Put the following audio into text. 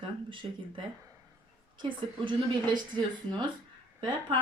Bakın bu şekilde kesip ucunu birleştiriyorsunuz ve